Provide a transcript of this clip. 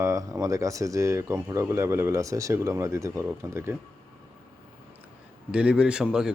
আমাদের কাছে যে কমফোর্টারগুলো অ্যাভেলেবেল আছে সেগুলো আমরা দিতে পারবো আপনাদেরকে। ডেলিভারি সম্পর্কে।